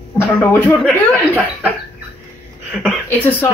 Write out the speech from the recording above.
I don't know which one we're doing. It's a song.